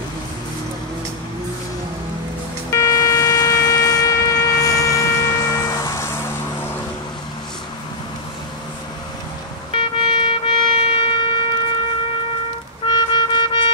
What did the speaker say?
(no speech)